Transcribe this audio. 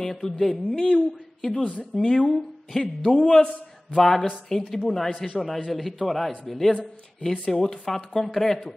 De 1.002 vagas em tribunais regionais eleitorais, beleza? Esse é outro fato concreto.